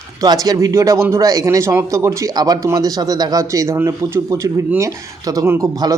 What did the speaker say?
তো আজকের ভিডিওটা বন্ধুরা এখানেই সমাপ্ত করছি। আবার তোমাদের সাথে দেখা হচ্ছে এই ধরনের প্রচুর প্রচুর ভিডিও নিয়ে। ততক্ষণ খুব ভালো।